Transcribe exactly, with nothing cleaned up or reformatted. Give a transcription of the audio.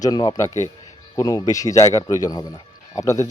জন্য আপনাকে কোনো বেশি জায়গার প্রয়োজন হবে না। আপনাদের।